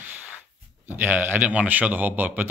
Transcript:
Yeah, I didn't want to show the whole book, but